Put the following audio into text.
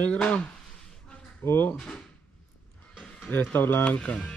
Negra o esta blanca.